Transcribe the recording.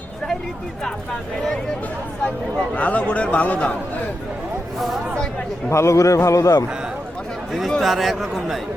ভালো গুড়ের ভালো দাম। ভালো গুড়ের ভালো দাম। জিনিস তো আর একরকম নাই।